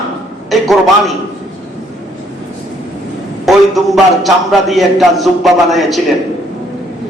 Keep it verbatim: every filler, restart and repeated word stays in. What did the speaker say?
এই কোরবানি। ওই দুম্বার চামড়া দিয়ে একটা জুব্বা বানিয়েছিলেন।